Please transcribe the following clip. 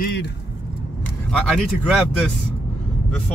I need to grab this before.